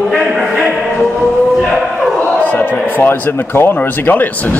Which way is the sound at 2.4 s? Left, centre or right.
Left.